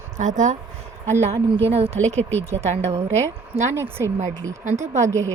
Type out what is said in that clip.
ಆಗ ಅಲ್ಲ, ನಿಮಗೇನಾದರೂ ತಲೆ ಕೆಟ್ಟಿದ್ಯಾ ತಾಂಡವ್ ಅವರೇ, ನಾನು ಯಾಕೆ ಸೈನ್ ಮಾಡಲಿ ಅಂತ ಭಾಗ್ಯ.